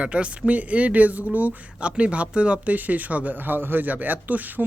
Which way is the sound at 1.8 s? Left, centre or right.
Right.